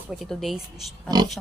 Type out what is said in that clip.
42 days. Parang siyang